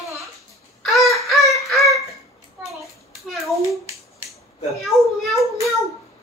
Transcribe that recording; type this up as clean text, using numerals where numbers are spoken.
म्याऊ म्याऊ म्याऊ.